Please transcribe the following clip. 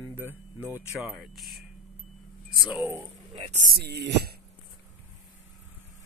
No charge. So let's see.